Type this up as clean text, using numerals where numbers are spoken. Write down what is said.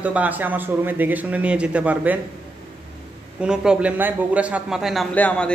বা আসে আমার শোরুমে দেখে শুনে নিয়ে যেতে পারবেন, কোনো প্রবলেম নাই। বগুড়া সাত মাথায় নামলে আমাদের।